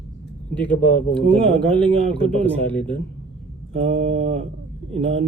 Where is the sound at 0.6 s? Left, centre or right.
Centre.